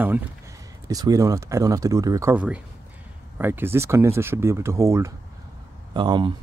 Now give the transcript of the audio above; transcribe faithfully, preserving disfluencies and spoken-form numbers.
This way I don't have to, I don't have to do the recovery, right? Because this condenser should be able to hold um,